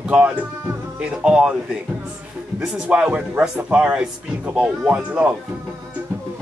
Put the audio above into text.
God in all things. This is why when Rastafari speak about one love,